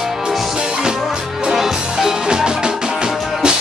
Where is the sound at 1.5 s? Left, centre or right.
Centre.